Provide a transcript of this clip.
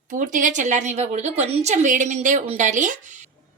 పూర్తిగా చల్లారనివ్వకూడదు, కొంచెం వేడి మీదే ఉండాలి.